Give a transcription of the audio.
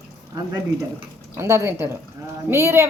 అందరు తింటారు. అందరు తింటారు. మీరే.